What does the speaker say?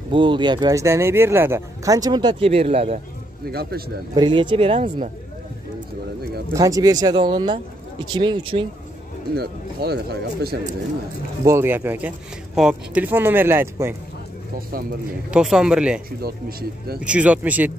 Bo'ldi, gap yo'q. Ожидание beriladi. Qancha muddatga beriladi? Gaplashiladi. Bir yilgacha beramizmi? Bo'ladi, gaplashamiz. Qancha berishadi oldindan? 2000, 3000? Endi holati qarab gaplashamiz endi. Bo'ldi, gap yo'q aka. Xo'p, telefon nomerlarini aytib qo'ying. 91 91 367 367.